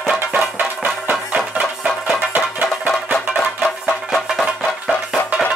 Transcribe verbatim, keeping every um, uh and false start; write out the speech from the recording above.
(no speech)